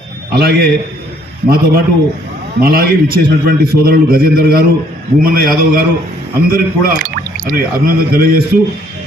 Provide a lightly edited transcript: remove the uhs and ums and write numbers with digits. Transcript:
అలాగే మాతో పాటు మాలాగే విచ్చేసినటువంటి సోదరులు గజేందర్ గారు, భూమన్న యాదవ్ గారు అందరికి కూడా అభినందన తెలియజేస్తూ.